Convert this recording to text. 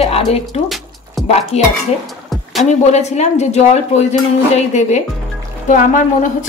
আর একটু বাকি আছে। আমি বলেছিলাম যে জল প্রয়োজন অনুযায়ী দেবে, তো আমার মনে হচ্ছে।